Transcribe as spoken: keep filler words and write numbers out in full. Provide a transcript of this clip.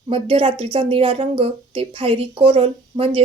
मध्यरात्रीचा निळा रंग ते फायरी कोरल म्हणजे.